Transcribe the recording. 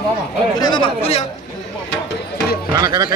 Surya.